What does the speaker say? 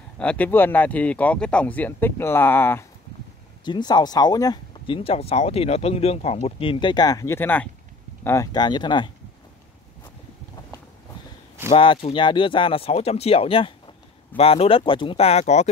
Cái vườn này thì có cái tổng diện tích là 9 sào 6 nhá. 9 sào 6 thì nó tương đương khoảng 1.000 cây cà như thế này. Đây, cà như thế này. Và chủ nhà đưa ra là 600 triệu nhá. Và lô đất của chúng ta có cái